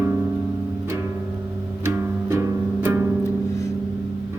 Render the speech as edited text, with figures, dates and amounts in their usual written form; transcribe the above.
(no speech)